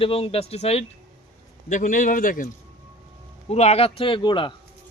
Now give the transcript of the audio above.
এবং পেস্টিসাইড। দেখুন এইভাবে দেখেন, পুরো আগার থেকে গোড়া।